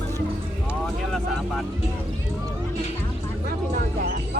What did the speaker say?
อ๋อเฮียนละ3 บาท มาพี่น้องจ๋า